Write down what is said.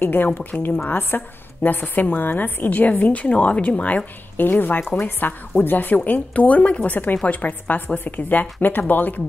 E ganhar um pouquinho de massa nessas semanas. E dia 29 de maio ele vai começar o desafio em turma, que você também pode participar se você quiser, Metabolic.